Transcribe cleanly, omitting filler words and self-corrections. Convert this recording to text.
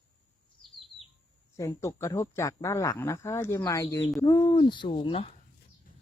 แสงตกกระทบจากด้านหลังนะคะเยมายยืนอยู่นู่นสูงเนาะ